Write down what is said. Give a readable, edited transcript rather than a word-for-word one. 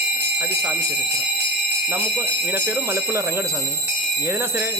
అది స్వామి చరిత్ర. వీణ పేరు మల్లెపూల రంగడు స్వామి. ఏదైనా సరే.